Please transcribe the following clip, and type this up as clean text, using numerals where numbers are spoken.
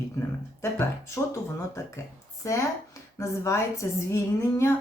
Тепер, що то воно таке? Це називається звільнення.